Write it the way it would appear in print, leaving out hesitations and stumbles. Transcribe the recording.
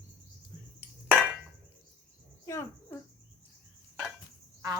เนาะ